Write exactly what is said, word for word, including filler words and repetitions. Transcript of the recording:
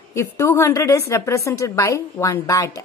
If two hundred is represented by one bat.